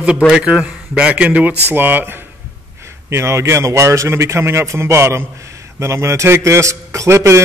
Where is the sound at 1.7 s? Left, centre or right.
Right.